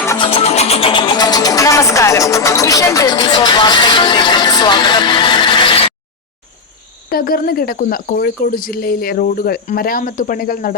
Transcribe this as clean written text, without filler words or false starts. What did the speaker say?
നമസ്കാരം, വിഷൻ 24 വാർത്തകളിലേക്ക് സ്വാഗതം. തകർന്നു കിടക്കുന്ന കോഴിക്കോട് ജില്ലയിലെ റോഡുകൾ മരാമത്തു പണികൾ.